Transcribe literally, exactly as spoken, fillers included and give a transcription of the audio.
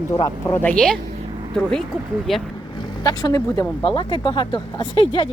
Дурак продає, другий купує. Так що не будемо балакати багато, а цей дядя.